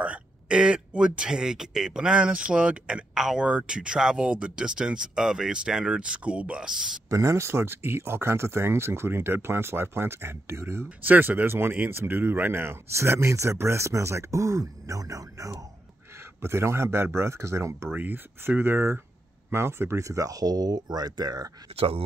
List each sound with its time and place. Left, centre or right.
0.0 s speech: centre
3.2 s speech: centre
7.1 s speech: right
11.1 s speech: right
12.9 s speech: right
16.3 s speech: right
17.9 s speech: right